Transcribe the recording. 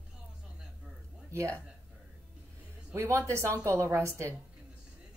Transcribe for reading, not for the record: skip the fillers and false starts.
Yeah. We want this uncle arrested.